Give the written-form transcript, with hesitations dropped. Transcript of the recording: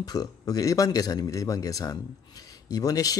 여기 일반 계산입니다. 일반 계산. 이번에